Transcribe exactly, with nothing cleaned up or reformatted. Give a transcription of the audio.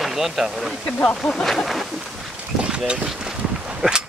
Sonntag, oder? Genau. Schlecht.